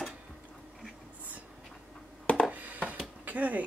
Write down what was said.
Okay.